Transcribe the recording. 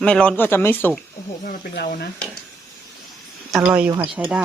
ไม่ร้อนก็จะไม่สุก โอ้โหมันเป็นเรานะ อร่อยอยู่ค่ะใช้ได้